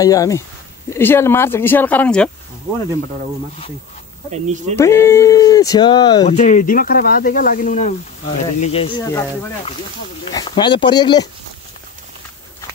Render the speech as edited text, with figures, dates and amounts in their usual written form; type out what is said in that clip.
यो हामी इसियाल मार्च इसियाल कराङ छ। ओ न डेम पटोरा ओ मार्च चाहिँ। छ। दिमाग खराब आयो क्या लागिनु न। ङाइ परिएकले।